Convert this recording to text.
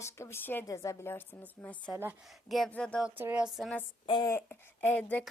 Başka bir şey de yazabilirsiniz mesela. Gebze'de oturuyorsanız evde.